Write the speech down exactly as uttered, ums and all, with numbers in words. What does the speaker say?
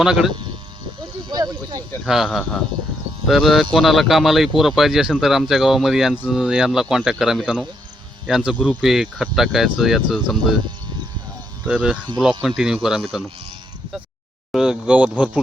कोणाकडे? हां हां हां तर कोणाला कामालाही पोरं पाहिजे असेल तर आमच्या गावामध्ये यांचं यांना कॉन्टॅक्ट करा मित्रांनो. यांचं ग्रुप आहे खत टाकायचं याचं समजा. तर ब्लॉग कंटिन्यू करा मित्रांनो. गवत भरपूर.